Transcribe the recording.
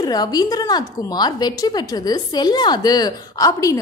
ரவீந்திரநாத் குமார் வெற்றி பெற்றது செல்லாது அப்படின்னு.